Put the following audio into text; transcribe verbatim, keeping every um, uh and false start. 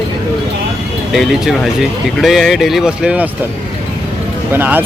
डेलीची भाजी इकडे हे डेली बसलेले नसतात, पण आज.